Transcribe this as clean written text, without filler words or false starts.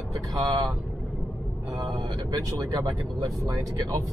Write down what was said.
The car eventually go back in the left lane to get off